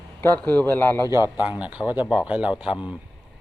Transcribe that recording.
ก็คือเวลาเราหยอดตังค์เนี่ยเขาก็จะบอกให้เราทำ